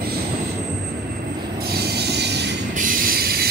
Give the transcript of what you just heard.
(no speech)